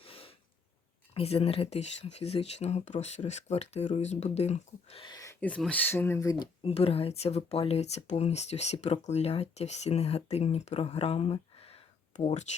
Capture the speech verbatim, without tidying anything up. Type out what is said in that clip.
Із енергетичного, фізичного простору, з квартирою, з будинку, із машини вибирається, випалюється повністю всі прокляття, всі негативні програми, порчі.